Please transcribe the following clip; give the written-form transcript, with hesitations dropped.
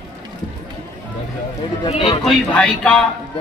एक कोई भाई का।